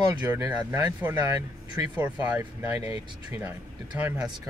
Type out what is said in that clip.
Call Jordan at 949-345-9839. The time has come.